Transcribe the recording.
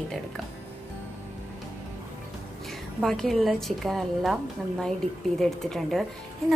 ചെയ്തെടുക്കാം. ബാക്കിയുള്ള ചിക്കൻ എല്ലാം നന്നായി ഡിപ്പ് ചെയ്തെടുത്തിട്ടുണ്ട്. ഇനി